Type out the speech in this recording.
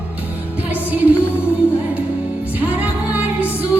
다시 누군가를 사랑할 수.